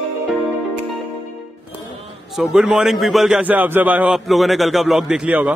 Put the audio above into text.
So good morning people, कैसे हैं आप सब? आए हो, आप लोगों ने कल का व्लॉग देख लिया होगा।